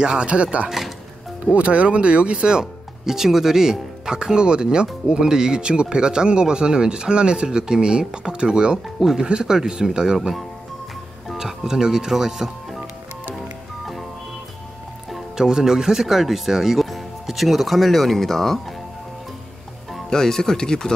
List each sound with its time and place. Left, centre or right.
0.0 s speech: right
0.7 s music: centre
1.4 s speech: right; by 10.1 s centre
10.1 s speech: centre
11.3 s speech: centre
15.3 s speech: centre
20.1 s speech: centre